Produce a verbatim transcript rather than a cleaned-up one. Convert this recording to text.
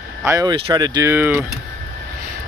I always try to do